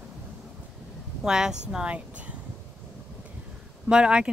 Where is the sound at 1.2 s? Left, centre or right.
Centre.